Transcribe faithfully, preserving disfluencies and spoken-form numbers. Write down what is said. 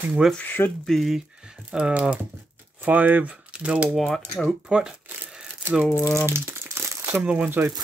With should be uh, five milliwatt output, though um, some of the ones I